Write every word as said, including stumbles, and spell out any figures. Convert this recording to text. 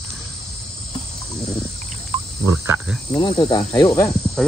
Berkat ya. Memang tu tak sayur kan?